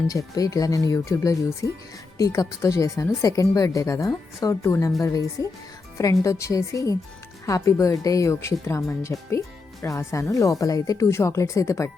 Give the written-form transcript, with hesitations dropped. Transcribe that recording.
అని చెప్పి ఇట్లా నేను యూట్యూబ్లో చూసి టీ కప్స్తో చేశాను. సెకండ్ బర్త్డే కదా, సో 2 నెంబర్ వేసి ఫ్రంట్ వచ్చేసి హ్యాపీ బర్త్డే యోక్షిత్ రామ్ అని చెప్పి రాశాను. లోపల అయితే 2 చాక్లెట్స్ అయితే పట్టాయి.